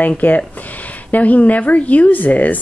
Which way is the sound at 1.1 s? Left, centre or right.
Left.